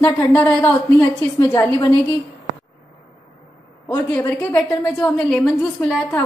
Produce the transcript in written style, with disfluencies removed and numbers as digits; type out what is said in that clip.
जितना ठंडा रहेगा उतनी ही अच्छी इसमें जाली बनेगी। और घेवर के बैटर में जो हमने लेमन जूस मिलाया था।